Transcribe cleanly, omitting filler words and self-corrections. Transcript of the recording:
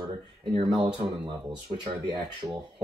And your melatonin levels, which are the actual